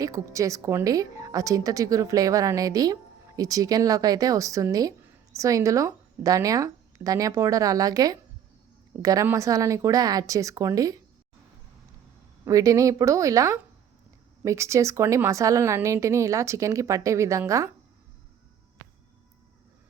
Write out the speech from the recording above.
Cook చేసుకోండి. ఆ చింత చిగురు ఫ్లేవర్ అనేది ఈ చికెన్లోకి అయితే వస్తుంది. సో ఇందులో ధనియా పౌడర్ అలాగే గరం మసాలాని కూడా యాడ్ చేసుకోండి. వీటిని ఇప్పుడు ఇలా మిక్స్ చేసుకోండి. మసాలాలను అన్నింటినీ ఇలా చికెన్కి పట్టే విధంగా.